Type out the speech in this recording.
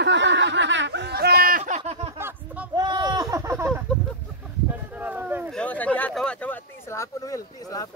Coba saja, coba, coba, ti selapuq, Wil, ti selapuq.